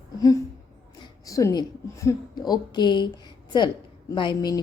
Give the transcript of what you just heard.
Sunil, okay, चल bye. मी.